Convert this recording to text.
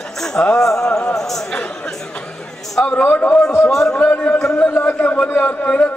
हाँ। अब रोड वोड सवार करानी करने लाके बोले यार तेरे।